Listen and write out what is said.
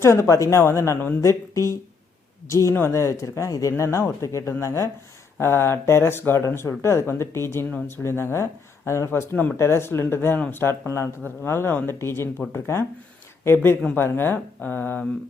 வந்து பார்த்திங்கன்னா வந்து நான் வந்து டிஜின்னு வந்து வச்சுருக்கேன். இது என்னென்னா ஒருத்தர் கேட்டிருந்தாங்க டெரஸ் கார்டன் சொல்லிட்டு, அதுக்கு வந்து டிஜின்னு வந்து சொல்லியிருந்தாங்க. அதனால் ஃபஸ்ட்டு நம்ம டெரஸ்லேருந்து நம்ம ஸ்டார்ட் பண்ணலான்றதுனால நான் வந்து டிஜின்னு போட்டிருக்கேன். எப்படி இருக்குன்னு பாருங்கள்.